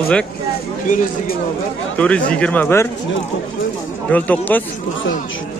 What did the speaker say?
421 421 09 09 93.